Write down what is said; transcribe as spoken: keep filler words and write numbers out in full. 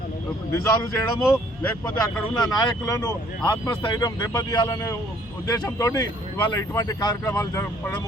Dissolve చేయడము, లేకపోతే అక్కడ ఉన్న నాయకులను ఆత్మస్థైర్యం దెబ్బతీయాలనే ఉద్దేశంతో ఇవాళ ఇటువంటి కార్యక్రమాలు జరపడము.